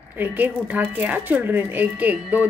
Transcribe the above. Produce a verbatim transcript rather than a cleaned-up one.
एक एक उठा के आ चिल्ड्रन, एक एक दो.